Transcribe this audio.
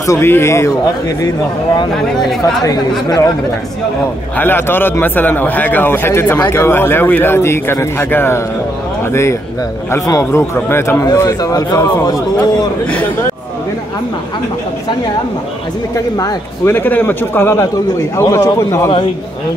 بيه إيه؟ اخ لينا طبعا، وفتحي زميل عمره يعني. هل اعترض مثلا أو حاجة أو حتة زملكاوي واهلاوي؟ لا دي كانت حاجة عادية. لا. الف مبروك، ربنا يتمم بخير. الف الف مبروك. ولنا اما طب ثانية يا اما عايزين نتكلم معاك. وهنا كده لما تشوف كهربا هتقول له إيه أول ما تشوفه النهارده؟